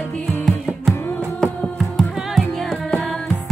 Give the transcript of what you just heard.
Bagimu hanyalah.